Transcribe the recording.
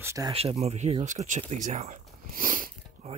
Stash of them over here. Let's go check these out. I